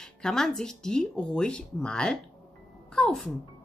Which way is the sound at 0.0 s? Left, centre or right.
Centre.